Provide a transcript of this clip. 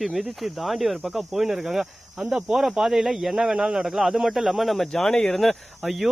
மிதிச்சு தாண்டி ஒரு பக்கம் போயின்னு இருக்காங்க. அந்த போற பாதையில என்ன வேணாலும் நடக்கலாம். அது மட்டும் இல்லாம நம்ம ஜானகி இருந்து ஐயோ.